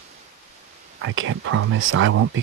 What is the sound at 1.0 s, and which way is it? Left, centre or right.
Whispering, right.